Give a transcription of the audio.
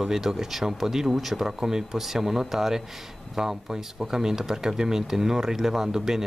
Vedo che c'è un po' di luce, però come possiamo notare va un po' in sfocamento, perché ovviamente non rilevando bene.